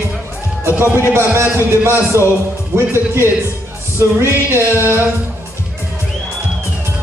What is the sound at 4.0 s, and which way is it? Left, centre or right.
Music, right.